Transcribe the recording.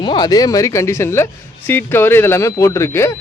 அதே மாதிரி கண்டிஷனில் சீட் கவர் இதெல்லாமே போட்டிருக்கு.